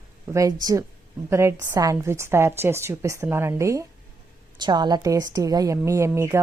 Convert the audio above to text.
Veg bread sandwich తయారు చేసి చూపిస్తున్నానండి. చాలా టేస్టీగా, ఎమ్మీ ఎమ్మీగా.